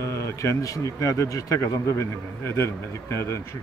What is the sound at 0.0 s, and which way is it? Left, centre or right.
A man's voice, left.